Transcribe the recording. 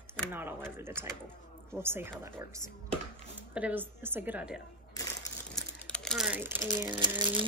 and not all over the table. We'll see how that works. But it's a good idea. All right, and